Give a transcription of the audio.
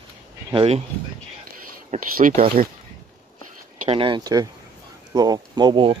Hey, I can sleep out here. Turn that into a little mobile.